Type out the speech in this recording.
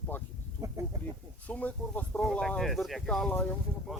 Chłopaki, tu pukli. Szumy, kurwa, strola, No tak jest, wertykala, ja mówię, no.